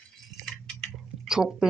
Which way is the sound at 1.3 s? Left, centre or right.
Centre.